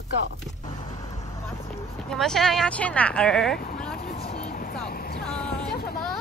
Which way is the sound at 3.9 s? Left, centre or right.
Left.